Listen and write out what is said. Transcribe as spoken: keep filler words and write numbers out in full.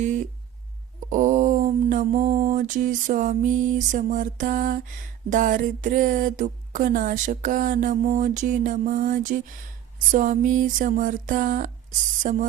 ओम नमो जी स्वामी समर्था दारिद्र्य दुःखनाशका नमो जी नमः जी स्वामी समर्था समर.